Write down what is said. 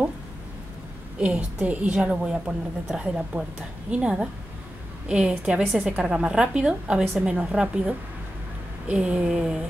Y ya lo voy a poner detrás de la puerta. Y nada, a veces se carga más rápido, a veces menos rápido.